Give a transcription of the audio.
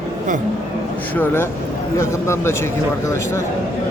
Şöyle yakından da çekeyim arkadaşlar.